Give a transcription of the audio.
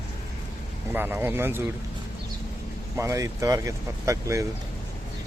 మనం ఉన్నాం చూడు, మన ఇంతవరకు అయితే పత్తకలేదు.